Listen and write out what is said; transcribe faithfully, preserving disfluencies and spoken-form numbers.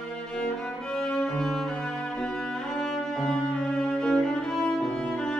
(no speech)